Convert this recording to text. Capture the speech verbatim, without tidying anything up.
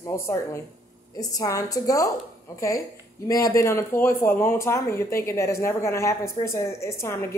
Most certainly. It's time to go, okay? You may have been unemployed for a long time and you're thinking that it's never gonna happen. Spirit says it's time to get.